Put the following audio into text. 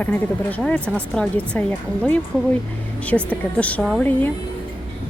Так не відображається. Насправді це як оливковий, щось таке до шавлії.